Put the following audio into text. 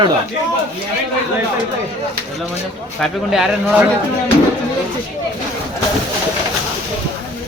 Copy ಗುಂಡಿ ಯಾರ್ಯಾರು ನೋಡೋದು?